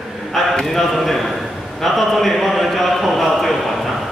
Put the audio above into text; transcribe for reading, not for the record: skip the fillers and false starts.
哎，已经到终点了，然后到终点以后呢，就要扣到这个环上。